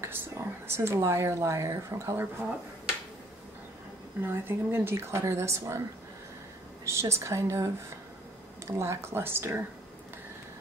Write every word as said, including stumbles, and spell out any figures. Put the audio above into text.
So this is Liar Liar from ColourPop. No, I think I'm gonna declutter this one. It's just kind of lackluster.